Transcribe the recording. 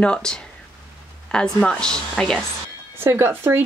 Not as much, I guess. So we've got three